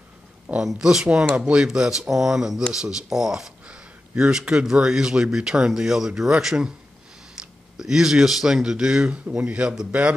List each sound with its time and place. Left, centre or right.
0.6 s speech: centre
7.7 s speech: centre